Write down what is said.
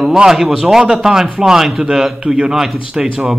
He was all the time flying to United States of